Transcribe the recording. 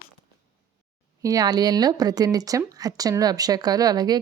ఈ ఆలయంలో ప్రతినిత్యం అర్చనలు, అభిషేకాలు, అలాగే